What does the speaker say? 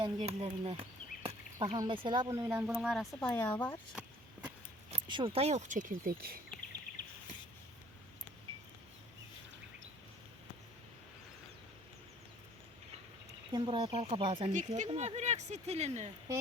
Yerlerine. Bakın mesela bununla bunun arası bayağı var. Şurada yok çekirdek. Ben buraya bal kabağı zannediyordum. Diktin mi hürek stilini?